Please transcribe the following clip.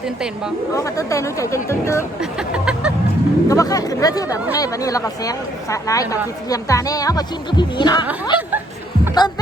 ตื่นเต้นบ่ อ๋อก็ตื่นเต้น หนูใจเต้นตึ๊กๆ ก็บ่เคยขึ้นเวทีแบบนี้ บัดนี้เราก็แสงสะลายกับสิเหลี่ยมตาแน่ เฮาก็ชินคือพี่หมีเนาะ ตื่นเต